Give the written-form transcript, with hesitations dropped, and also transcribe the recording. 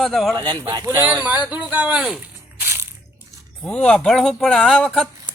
હળો. ભલે ને બાદશાહ હોય. ફૂલે મારે થોડુંક આવવાનું. હું અભણ હું, પણ આ વખત.